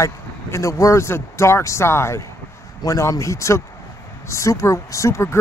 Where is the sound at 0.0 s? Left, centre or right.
Left.